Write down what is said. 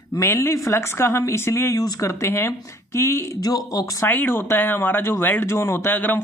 mainly flux का हम इसलिए यूज करते हैं कि जो ऑक्साइड होता है हमारा, जो वेल्ड जोन होता है, अगर हम